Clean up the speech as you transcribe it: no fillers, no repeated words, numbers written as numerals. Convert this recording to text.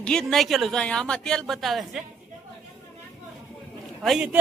ઘી જ નાખેલું છે અહીંયા, આમાં તેલ બતાવે છે. હજી.